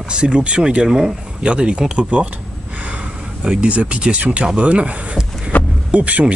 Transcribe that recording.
C'est de l'option également. Regardez les contreportes avec des applications carbone. Option.